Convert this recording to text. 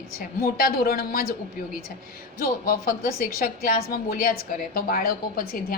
છે, મોટા ધોરણોમાં જ ઉપયોગી છે. જો ફક્ત શિક્ષક ક્લાસમાં બોલ્યા જ કરે તો બાળકો પછી ધ્યાન.